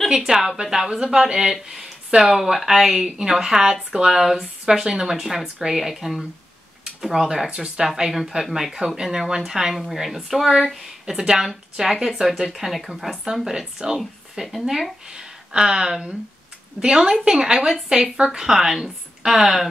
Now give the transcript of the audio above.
Peeked out, but that was about it. So I, you know, hats, gloves, especially in the wintertime, it's great. I can throw all their extra stuff. I even put my coat in there one time when we were in the store. It's a down jacket, so it did kind of compress some, but it still fit in there. The only thing I would say for cons,